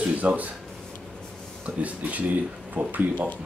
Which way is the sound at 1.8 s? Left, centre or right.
Right.